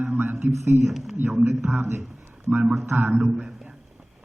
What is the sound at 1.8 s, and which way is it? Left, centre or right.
Speech, right.